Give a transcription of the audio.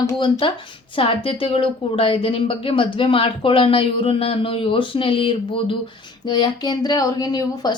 ಆಗುವಂಥ ಸಾಧ್ಯತೆಗಳು ಕೂಡ ಇದೆ. ನಿಮ್ಮ ಬಗ್ಗೆ ಮದುವೆ ಮಾಡ್ಕೊಳ್ಳೋಣ ಇವ್ರನ್ನ ಅನ್ನೋ ಯೋಚನೆಯಲ್ಲಿ ಇರ್ಬೋದು. ಯಾಕೆಂದರೆ ಅವ್ರಿಗೆ ನೀವು ಫಸ್ಟ್.